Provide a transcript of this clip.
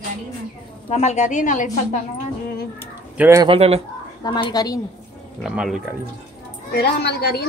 La margarina le falta nomás. ¿Qué le hace falta? La margarina. La margarina. Pero esa margarina.